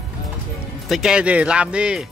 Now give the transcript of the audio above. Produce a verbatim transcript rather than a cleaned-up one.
Take care để làm đi.